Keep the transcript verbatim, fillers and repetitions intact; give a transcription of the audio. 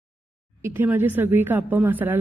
इथे माझी सगळी कापं मसाला.